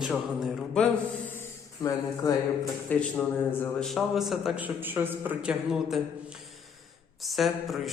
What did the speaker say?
Нічого не робив. У мене клею практично не залишалося, так щоб щось протягнути. Все пройшло.